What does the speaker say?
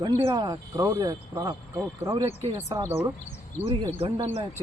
ಗಂಡಿನ ಕ್ರೌರ್ಯಕ್ಕೆ ಹೆಸರಾದವರು. ಇವರಿಗೆ ಗಂಡನ್ನು.